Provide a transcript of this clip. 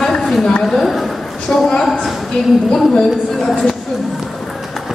Halbfinale Schorat gegen Brunnhölzl an Tisch 5.